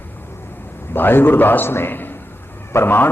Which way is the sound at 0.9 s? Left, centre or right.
Left.